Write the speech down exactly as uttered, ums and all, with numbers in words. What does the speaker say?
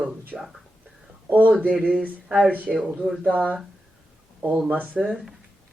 Olacak. Ol deriz, her şey olur da olması.